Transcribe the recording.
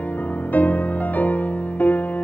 (no speech)